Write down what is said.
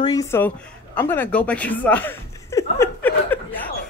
So I'm gonna go back inside.